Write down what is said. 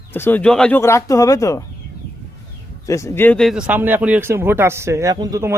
তো যোগাযোগ রাখতে হবে তো। যেহেতু এই তো সামনে এখন ইলেকশন ভোট আসছে, এখন তো তোমার।